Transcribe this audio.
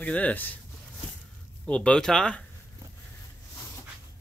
Look at this. Little bow tie.